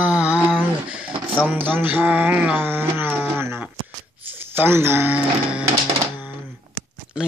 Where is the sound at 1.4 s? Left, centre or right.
Right.